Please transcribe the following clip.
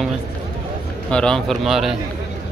में आराम फरमा रहे हैं।